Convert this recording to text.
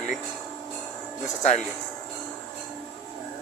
Doon sa Charlie.